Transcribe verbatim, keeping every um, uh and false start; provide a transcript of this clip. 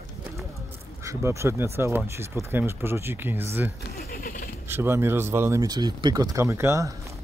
Szyba przednia cała. Dzisiaj spotkałem już Peugeotiki z szybami rozwalonymi, czyli pyk od kamyka.